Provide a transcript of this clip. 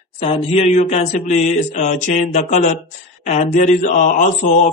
And here you can simply change the color, and there is also